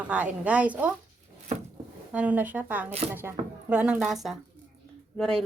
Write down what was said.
Kain, guys. Oh. Ano na siya? Pangit na siya. Wala nang lasa. Luray.